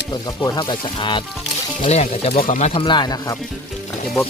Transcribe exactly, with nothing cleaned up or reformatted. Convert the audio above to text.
ต้นข้าวโพดเท่ากับสะอาด แมลงก็จะบ่เข้ามาทำลายนะครับอาจจะบ่